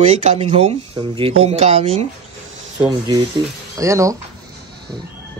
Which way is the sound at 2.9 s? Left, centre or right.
Centre.